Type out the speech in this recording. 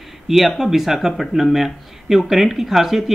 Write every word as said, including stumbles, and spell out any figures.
ये आपका विशाखापट्टनम में है। देखो करंट की खासियत।